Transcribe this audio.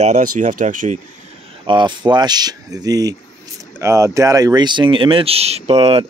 Data, so you have to actually flash the data erasing image, but